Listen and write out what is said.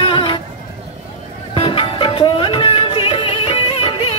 कोन।